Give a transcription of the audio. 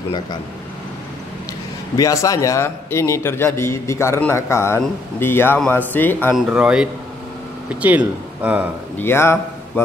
Gunakan. Biasanya ini terjadi dikarenakan dia masih Android kecil. Dia.